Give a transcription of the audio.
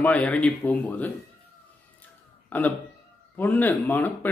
இறங்கி போகும்போது அந்த பொண்ணு மணப்பெண்.